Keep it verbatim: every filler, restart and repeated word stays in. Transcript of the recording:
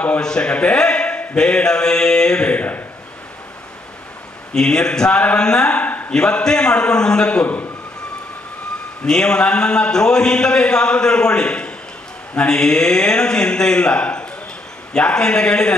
ಅವಶ್ಯಕತೆ ಬೇಡವೇ ಬೇಡ. ಈ ನಿರ್ಧಾರವನ್ನ ಇವತ್ತೇ ಮಾಡ್ಕೊಂಡು ಮುಂದಕ್ಕೆ ಹೋಗಿ. ನೀವು ನನ್ನನ್ನ ದ್ರೋಹಿ ಅಂತ ಬೇಕಾದ್ರೂ ತಿಳ್ಕೊಳ್ಳಿ, ನನಗೇನು ಚಿಂತೆ ಇಲ್ಲ. ಯಾಕೆ ಅಂತ ಕೇಳಿದ್ರೆ.